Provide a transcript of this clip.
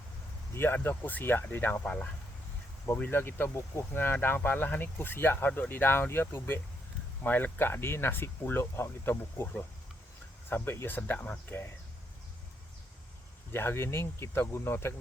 Dio ado kusiak di daun palah. Apabilo kito bukuh nga daun palah ni, kusiak hok duk di daun dio tubik mai lekak di nasi pulok hok kito bukuh tu. Sabab yo sedak make. Jadi hari ni kito guno teknologi.